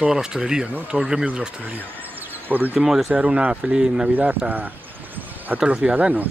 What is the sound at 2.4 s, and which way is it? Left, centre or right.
Speech, right.